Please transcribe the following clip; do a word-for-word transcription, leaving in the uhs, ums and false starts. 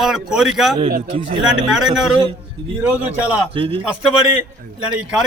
కోరిక. ఇలాంటి మేడం గారు ఈ రోజు చాలా కష్టపడి ఇలాంటి ఈ కార్య.